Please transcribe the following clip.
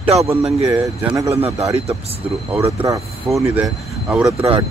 ಬಂದಂಗೆ ಜನಗಳನ್ನ ದಾರಿ ತಪ್ಪಿಸಿದ್ರು. ಅವ್ರ ಹತ್ರ ಫೋನ್ ಇದೆ, ಅವ್ರ ಹತ್ರ.